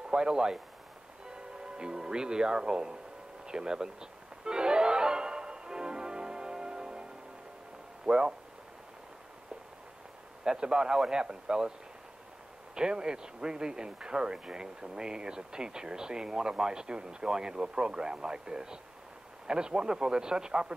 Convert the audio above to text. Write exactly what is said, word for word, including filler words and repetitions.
Quite a life. You really are home, Jim Evans. Well, that's about how it happened, fellas. Jim, it's really encouraging to me as a teacher seeing one of my students going into a program like this. And it's wonderful that such opportunities.